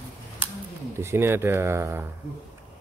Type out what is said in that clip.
Di sini ada.